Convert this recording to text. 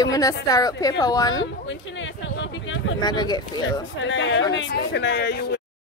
I'm gonna start up paper one. I'm gonna get fail. Honestly.